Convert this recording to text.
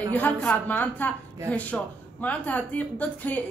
Iyo halkaad maanta hesho maanta haddii dadka.